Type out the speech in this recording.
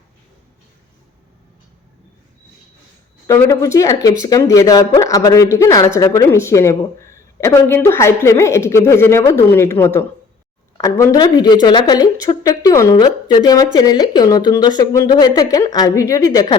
Tomato কুচি আর capsicum দিয়ে দেওয়ার পর আবারও এটিকে নাড়াচাড়া করে মিশিয়ে নেব। এখন কিন্তু হাই ফ্লেমে এটিকে ভেজে নেব 2 মিনিট মতো। আর বন্ধুরা, ভিডিও চলাকালীন ছোট্ট একটি অনুরোধ, যদি আমার চ্যানেলে কেউ নতুন দর্শক বন্ধু হয়ে থাকেন আর ভিডিওটি দেখার